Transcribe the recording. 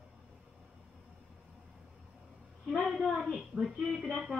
閉まるドアにご注意ください。